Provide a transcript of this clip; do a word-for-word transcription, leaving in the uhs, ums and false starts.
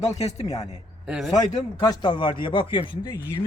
Dal kestim yani. Evet. Saydım kaç dal var diye bakıyorum şimdi yirmi.